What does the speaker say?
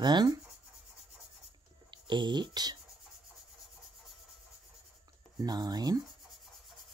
8, 9.